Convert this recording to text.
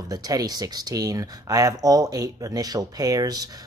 The Teddy 16. I have all 8 initial pairs.